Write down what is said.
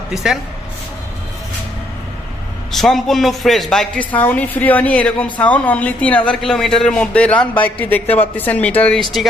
পাচ্ছেন সম্পূর্ণ ফ্রেশ। বাইকটি সাউন্ডই ফ্রি হয়নি, এরকম সাউন্ড। অনলি 3000 কিলোমিটারের মধ্যে রান। বাইকটি দেখতে পাচ্ছেন মিটারের স্টিকার।